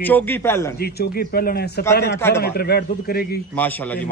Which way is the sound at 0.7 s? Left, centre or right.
Left.